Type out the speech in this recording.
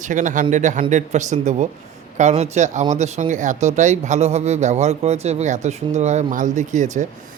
সেখানে 100-এ 100% দেবো, কারণ হচ্ছে আমাদের সঙ্গে এতটাই ভালোভাবে ব্যবহার করেছে এবং এত সুন্দরভাবে মাল দেখিয়েছে।